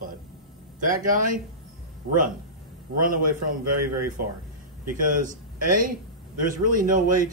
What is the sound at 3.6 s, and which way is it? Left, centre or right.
Speech, right.